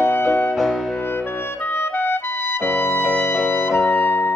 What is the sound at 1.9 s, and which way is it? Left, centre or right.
Clarinet, left.